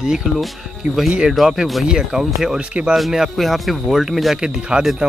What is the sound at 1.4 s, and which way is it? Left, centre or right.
Speech, centre.